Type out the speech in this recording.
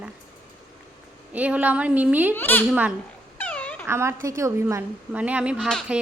এই হলো আমার মিমির অভিমান, আমার থেকে অভিমান, মানে আমি ভাত খাইয়ে।